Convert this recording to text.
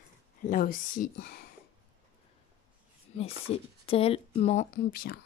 Là aussi. Mais c'est tellement bien.